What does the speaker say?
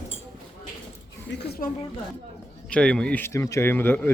Bir kısmı burada. Çayımı içtim, çayımı da.